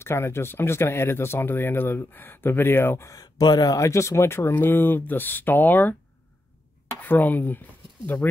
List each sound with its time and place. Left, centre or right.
0.0 s speech: left
3.1 s speech: left
3.8 s speech: left
7.0 s speech: left